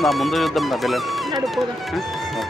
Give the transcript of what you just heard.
ముందు చూద్దాం నా పిల్లలు. నడుపోదాం.